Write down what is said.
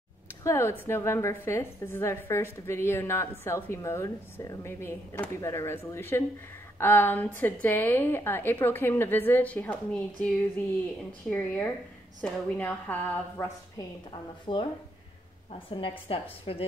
Hello, it's November 5th. This is our first video not in selfie mode, so maybe it'll be better resolution. Today, April came to visit. She helped me do the interior, so we now have rust paint on the floor. So next steps for this.